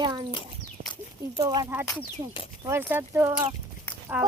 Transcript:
એ તો વાત સાચી જ છે. વરસાદ તો.